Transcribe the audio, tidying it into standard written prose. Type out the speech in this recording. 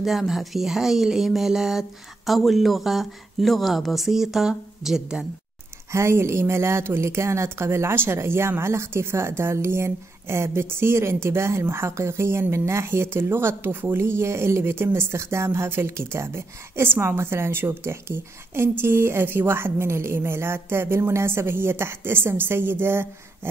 استخدامها في هاي الإيميلات أو اللغة لغة بسيطة جدا. هاي الإيميلات واللي كانت قبل 10 أيام على اختفاء دارلين بتثير انتباه المحققين من ناحية اللغة الطفولية اللي بيتم استخدامها في الكتابة. اسمعوا مثلا شو بتحكي انت في واحد من الإيميلات، بالمناسبة هي تحت اسم سيدة.